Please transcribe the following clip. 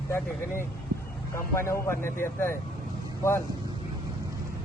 त्या ठिकाणी कंपन्या उभारण्यात येत आहे, पण.